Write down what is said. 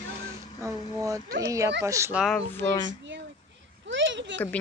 Вот, и я пошла в кабинет.